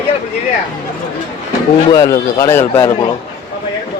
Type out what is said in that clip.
பூம்புகாரில் இருக்க கடைகள் பாருங்க.